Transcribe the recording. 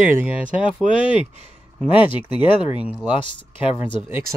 There, guys, halfway. Magic the Gathering, Lost Caverns of Ixalan.